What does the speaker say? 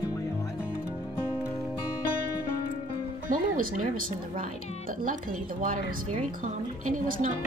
Momo was nervous on the ride, but luckily the water was very calm and it was not